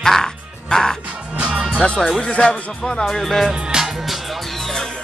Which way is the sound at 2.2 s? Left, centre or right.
Left.